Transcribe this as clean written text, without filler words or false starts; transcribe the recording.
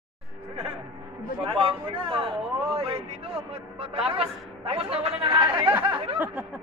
Mabangking to, oy. Dito, Tapos nawala ng hangin.